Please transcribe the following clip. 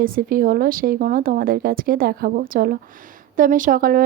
Recipe হলো সেইগুলো তোমাদের কাছকে দেখাবো। চলো, তো আমি সকালবেলা।